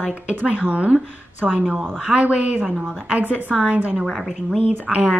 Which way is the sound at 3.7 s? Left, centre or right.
Right.